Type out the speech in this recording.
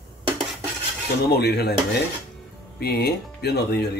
ကျွန်တော်မုတ်လေးထည့်လိုက်မယ်။ပြီးရင်ပြွတ်တော်သိရွက်လေး။